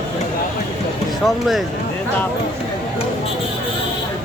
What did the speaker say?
সব লয়ে।